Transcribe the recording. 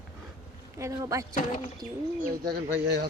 এই দেখো বাচ্চাদের। এই দেখেন ভাই, এই।